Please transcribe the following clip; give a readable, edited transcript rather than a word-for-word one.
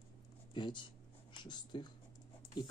5 шестых.